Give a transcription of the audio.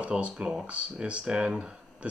Of those blocks is then the